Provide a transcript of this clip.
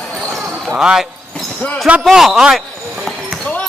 All right. Jump ball. All right.